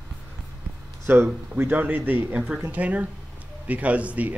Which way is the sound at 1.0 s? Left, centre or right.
Right.